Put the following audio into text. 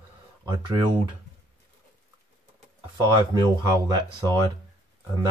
I drilled a 5mm hole that side and